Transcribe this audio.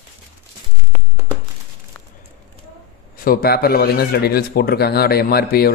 So பேப்பரில் பார்த்தீங்கன்னா சில டீட்டெயில்ஸ் போட்டிருக்காங்க. அதோட எம்ஆர்பி.